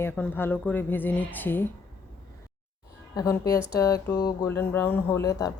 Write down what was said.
এখন ভালো করে ভেজে নিচ্ছি। এখন পেঁয়াজটা একটু গোল্ডেন ব্রাউন হলে তারপর।